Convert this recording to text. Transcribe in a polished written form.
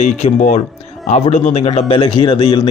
ആശ്രയിക്കുമ്പോൾ അവിടുന്ന് നിങ്ങളുടെ ബലഹീനതയിൽ.